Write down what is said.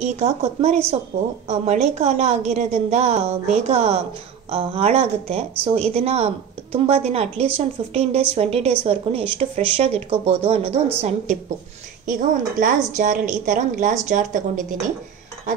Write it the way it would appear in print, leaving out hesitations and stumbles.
ಈಗ ಕೊತ್ತಂಬರಿ ಸೊಪ್ಪು ಮಳೆಗಾಲ ಆಗಿರೋದ್ರಿಂದ ಬೇಗ ಹಾಳಾಗುತ್ತೆ. ಸೊ ಇದನ್ನು ತುಂಬ ದಿನ ಅಟ್ಲೀಸ್ಟ್ ಒಂದು 15 ಡೇಸ್ 20 ಡೇಸ್ವರೆಗೂ ಎಷ್ಟು ಫ್ರೆಶ್ಶಾಗಿ ಇಟ್ಕೋಬೋದು ಅನ್ನೋದು ಒಂದು ಸಣ್ಣ ಟಿಪ್ಪು. ಈಗ ಒಂದು ಗ್ಲಾಸ್ ಜಾರಲ್ಲಿ ಈ ಥರ ಒಂದು ಗ್ಲಾಸ್ ಜಾರ್ ತೊಗೊಂಡಿದ್ದೀನಿ.